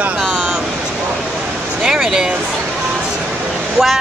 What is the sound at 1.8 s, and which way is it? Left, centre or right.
Speech, centre.